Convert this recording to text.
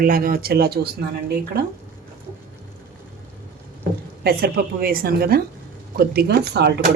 లాగా వచ్చేలా చూస్తున్నానండి. ఇక్కడ పెసరపప్పు వేసాను కదా, కొద్దిగా సాల్ట్ కూడా.